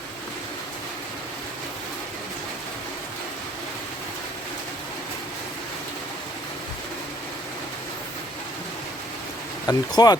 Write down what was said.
อันข้อ